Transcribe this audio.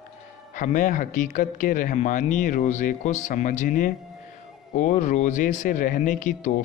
हमें हकीकत के रहमानी रोज़े को समझने और रोज़े से रहने की।